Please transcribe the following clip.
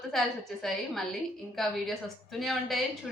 శారీస్ వచ్చేసాయి మళ్ళీ. ఇంకా వీడియోస్ వస్తూనే ఉంటాయి.